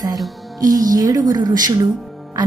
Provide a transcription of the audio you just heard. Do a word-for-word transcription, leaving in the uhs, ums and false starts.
ఈ ఏడుగురు ఋషులు.